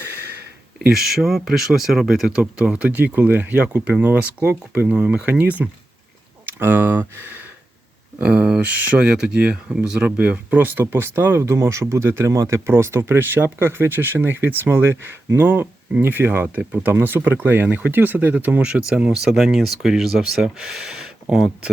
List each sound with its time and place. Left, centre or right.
0.8 s speech: centre
2.4 s speech: centre
4.9 s speech: centre; by 7.4 s right
8.2 s speech: centre; by 12.3 s right
12.3 s speech: right
18.7 s speech: centre